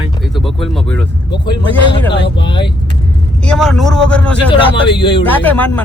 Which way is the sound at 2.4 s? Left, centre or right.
Centre.